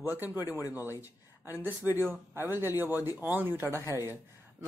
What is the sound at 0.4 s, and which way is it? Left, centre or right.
Speech, left.